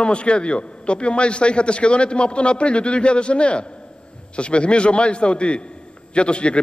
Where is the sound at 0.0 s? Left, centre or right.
Left.